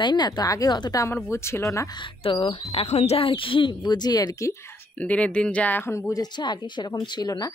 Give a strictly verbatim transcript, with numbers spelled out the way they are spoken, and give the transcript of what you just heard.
তাই না? তো আগে অতটা আমার বুঝ ছিল না, তো এখন যা আর কি বুঝি আর কি, দিনের দিন যা এখন বুঝেছে, আগে সেরকম ছিল না।